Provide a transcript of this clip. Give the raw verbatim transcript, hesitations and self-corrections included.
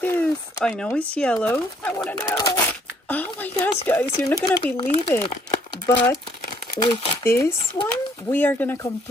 This. I know it's yellow. I wanna know. Oh my gosh, guys, you're not gonna believe it. But with this one, we are gonna complete.